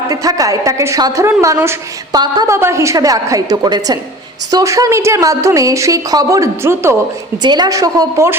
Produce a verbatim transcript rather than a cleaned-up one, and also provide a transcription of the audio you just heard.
থাকায় তাকে সাধারণ মানুষ পাতা বাবা হিসাবে আখ্যায়িত করেছেন। সোশ্যাল মিডিয়ার মাধ্যমে সেই খবর দ্রুত জেলা সহ।